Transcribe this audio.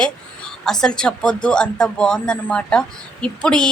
అసలు చెప్పొద్దు, అంత బాగుందన్నమాట. ఇప్పుడు.